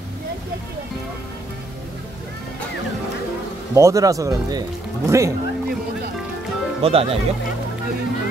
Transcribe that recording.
Mud라서 그런지 물이 mud 아니야 이게?